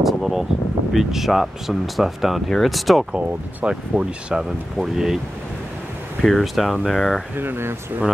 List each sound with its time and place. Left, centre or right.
0.0 s a sound: centre
0.9 s speech: centre
3.1 s speech: centre
6.2 s speech: centre
7.3 s speech: right